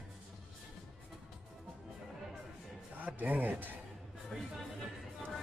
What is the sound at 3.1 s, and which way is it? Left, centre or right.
Speech, right.